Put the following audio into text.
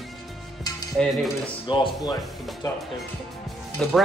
And it was gloss black for the top coat. The brown.